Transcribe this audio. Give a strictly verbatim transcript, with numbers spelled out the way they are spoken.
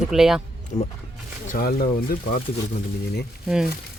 இதுக்குள்ளையா? ஆமாம், சால்னா வந்து பார்த்து கொடுக்கணும் தம்பி நீ. ம்.